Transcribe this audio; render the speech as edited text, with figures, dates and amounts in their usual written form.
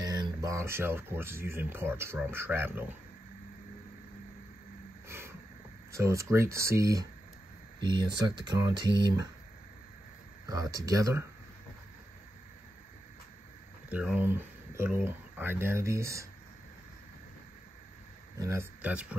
And Bombshell, of course, is using parts from Shrapnel. So it's great to see the Insecticon team together, their own little identities, and that's